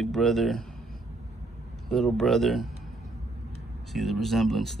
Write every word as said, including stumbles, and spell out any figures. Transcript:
Brother, little brother. See the resemblance.